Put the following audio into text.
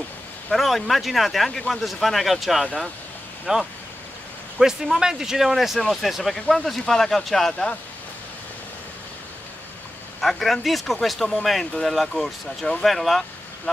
Però immaginate anche quando si fa una calciata, no? Questi momenti ci devono essere lo stesso, perché quando si fa la calciata aggrandisco questo momento della corsa, cioè ovvero la